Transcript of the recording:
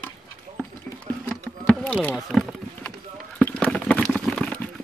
ভালো মাছ।